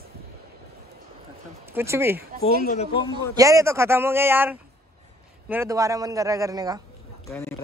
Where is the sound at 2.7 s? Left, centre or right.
Left.